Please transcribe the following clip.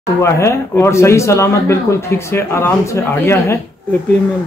हुआ है और सही सलामत बिल्कुल ठीक से आराम से आ गया है।